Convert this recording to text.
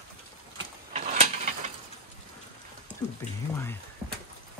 Tudo bem, mãe.